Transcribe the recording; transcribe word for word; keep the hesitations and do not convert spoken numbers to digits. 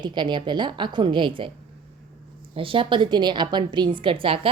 ठिकाणी आपल्याला आखून घ्यायचा आहे. अशा पद्धतीने आपण प्रिन्स कटचा आकार.